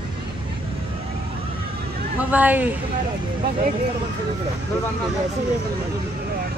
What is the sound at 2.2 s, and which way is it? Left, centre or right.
Speech, centre.